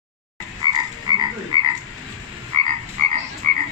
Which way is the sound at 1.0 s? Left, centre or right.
Centre.